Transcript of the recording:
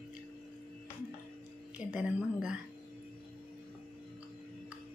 Kain tayo ng mangga.